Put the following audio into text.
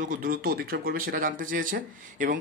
দূরত্ব অতিক্রম করবে সেটা জানতে চেয়েছে এবং